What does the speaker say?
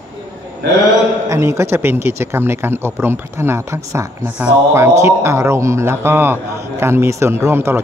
อันนี้ก็จะเป็นกิจกรรมในการอบรมพัฒนาทักษะนะคะความคิดอารมณ์ แล้วก็การมีส่วนร่วมตลอด